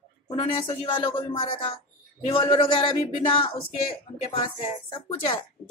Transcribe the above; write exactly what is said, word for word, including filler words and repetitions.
उन्होंने एसओजी वालों को भी मारा था। रिवॉल्वर वगैरह भी बिना उसके उनके पास है, सब कुछ है।